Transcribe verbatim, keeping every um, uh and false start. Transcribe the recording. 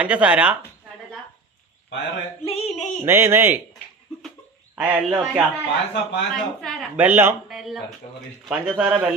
പഞ്ചസാര, നെയ് നെയ് നെയ് നെയ് ആ എല്ലാം ഒക്കെ. പായസം പായസം. വെല്ലം, പഞ്ചസാര, വെല്ലം.